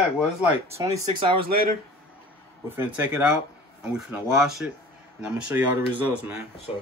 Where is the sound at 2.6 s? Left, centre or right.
Centre.